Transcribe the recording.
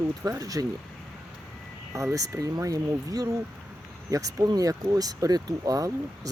Утверджені, але сприймаємо віру як сповнення якогось ритуалу.